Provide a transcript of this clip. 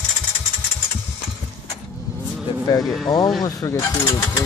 The forget, almost forget to.